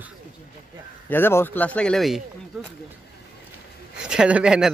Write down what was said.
याचा भाऊ क्लासला गेले भाई, त्याचा बॅनर.